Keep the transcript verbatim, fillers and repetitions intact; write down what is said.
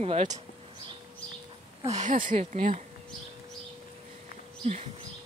Wald. Ach, er fehlt mir. Hm.